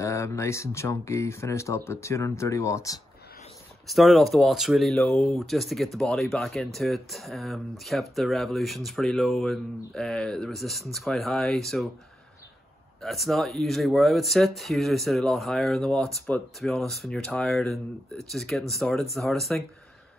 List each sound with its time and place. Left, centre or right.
0.0 s speech: centre
3.8 s speech: centre
13.0 s speech: centre